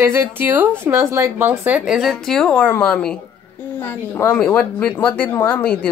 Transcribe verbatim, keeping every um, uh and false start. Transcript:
Is it you? Smells like bangsit? Is it you or mommy? Mommy. Mommy, what what did mommy do?